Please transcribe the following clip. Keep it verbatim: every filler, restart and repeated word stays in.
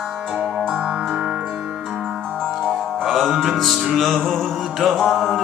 Ah, the minstrel of the dawn.